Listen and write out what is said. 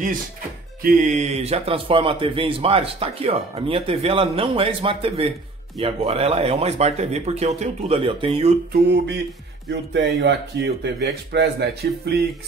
Diz que já transforma a TV em Smart? Tá aqui, ó. A minha TV, ela não é Smart TV. E agora ela é uma Smart TV porque eu tenho tudo ali, ó. Eu tenho YouTube, eu tenho aqui o TV Express, Netflix.